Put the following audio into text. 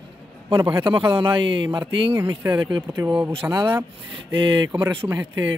Bueno, pues estamos con Adonai Martín, míster del Club Deportivo Buzanada. ¿Cómo resumes este